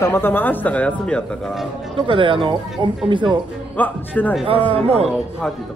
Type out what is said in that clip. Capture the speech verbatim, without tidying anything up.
たまたま明日が休みやったから。どっかであのお、お店をはしてないです。あー、もうパーティーとか。